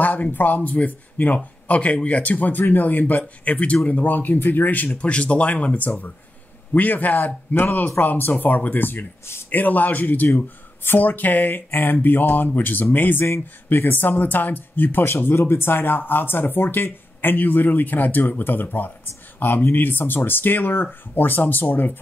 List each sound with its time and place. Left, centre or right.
0.0 s speech: left
4.9 s speech: left